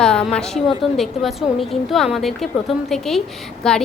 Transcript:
মাসি মতন দেখতে পাচ্ছ, উনি কিন্তু আমাদেরকে প্রথম থেকেই গাড়ি।